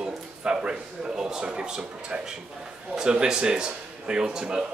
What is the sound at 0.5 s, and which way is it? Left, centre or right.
A man's voice, centre.